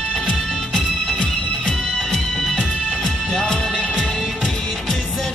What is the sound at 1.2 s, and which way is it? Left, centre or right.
Music, left.